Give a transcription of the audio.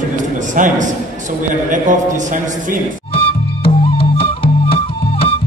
To the science. So we are lack of the science stream.